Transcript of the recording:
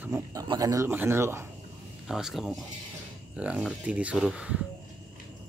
Kamu makan dulu, makan dulu. Awas kamu gak ngerti disuruh.